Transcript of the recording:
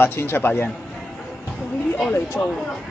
8700 yen。呢啲我嚟做。